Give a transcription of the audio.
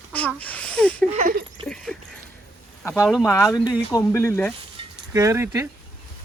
അപ്പൊ അവള് മാവിന്റെ ഈ കൊമ്പിലില്ലേ കേറിയിട്ട്.